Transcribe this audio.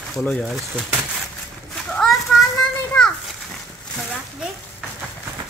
खोलो यार इसको। और पालना नहीं था।